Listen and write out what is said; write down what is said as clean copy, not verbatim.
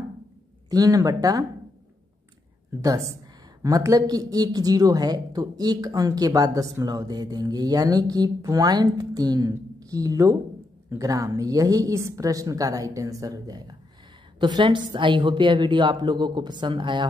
3/10, मतलब कि एक जीरो है तो एक अंक के बाद दशमलव दे देंगे, यानी कि 0.3 किलोग्राम। यही इस प्रश्न का राइट आंसर हो जाएगा। तो friends, I hope यह वीडियो आप लोगों को पसंद आया।